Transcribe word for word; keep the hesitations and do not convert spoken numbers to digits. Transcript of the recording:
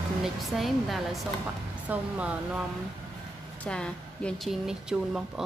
ចំណិចផ្សេងតែឥឡូវសូមសូមនាំចាយន្តជីនេះជូនបងប្អូន។